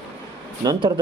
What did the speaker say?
ನಂತರದ.